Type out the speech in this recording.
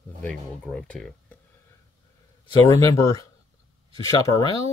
they will grow too. So remember to shop around.